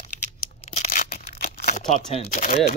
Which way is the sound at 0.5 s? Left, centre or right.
Left.